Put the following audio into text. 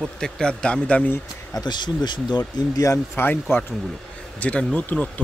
প্রত্যেকটা দামি দামি এত সুন্দর সুন্দর ইন্ডিয়ান ফাইন কটনগুলো, যেটা নতুনত্ব।